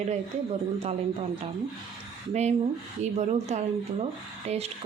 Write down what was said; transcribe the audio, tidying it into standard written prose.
అయితే బొరుగుల తాలింపు అంటాము. మేము ఈ బొరుగుల తాలింపులో టేస్ట్.